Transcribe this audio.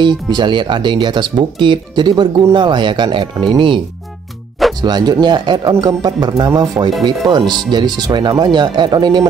bisa lihat ada yang di atas bukit. Jadi berguna lah ya kan add-on ini. Selanjutnya, add-on keempat bernama Void Weapons. Jadi sesuai namanya, add-on ini